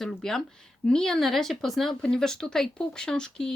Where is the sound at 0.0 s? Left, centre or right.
Centre.